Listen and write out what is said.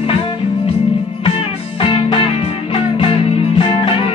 (no speech)